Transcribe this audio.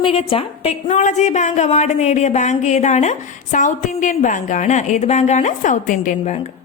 മികച്ച technology bank award നേടിയ bank ഏതാണ്? South Indian bank ആണ്. ഏത് ബാങ്കാണ്? South Indian bank.